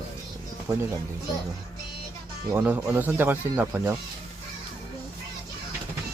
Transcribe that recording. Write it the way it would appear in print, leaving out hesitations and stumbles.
번역이 안 되니까 이거. 이거 언어 선택할 수 있나, 번역?